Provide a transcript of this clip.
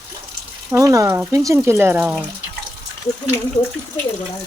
అవునా, పింఛన్కి వెళ్ళారా? వచ్చి కూడా.